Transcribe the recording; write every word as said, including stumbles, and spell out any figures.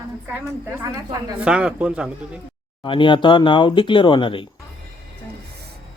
काय म्हणता? सांगा, कोण सांगतो ते. आणि आता नाव डिक्लेअर होणार आहे.